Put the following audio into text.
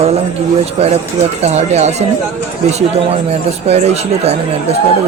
করালাম। গিরিবাজ পায়রা খুব একটা হাটে আসেনি, বেশি তোমার ম্যাড্রাস পায়রাই ছিল, তাই না ম্যাড্রাস পায়রা।